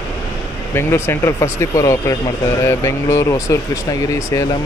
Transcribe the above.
Bengaluru central first depot operate ಮಾಡ್ತಾಯಿದ್ದಾರೆ. ಬೆಂಗಳೂರು, ಹೊಸೂರು, ಕೃಷ್ಣಗಿರಿ, ಸೇಲಂ.